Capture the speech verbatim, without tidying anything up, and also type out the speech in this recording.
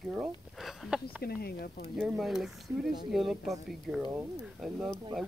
Girl. I'm just gonna hang up on you. You're my cutest little puppy girl. I love, I